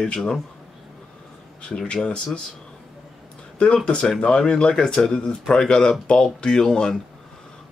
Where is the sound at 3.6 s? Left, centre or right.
Left.